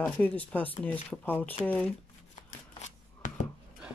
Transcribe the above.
Who this person is for pile 2.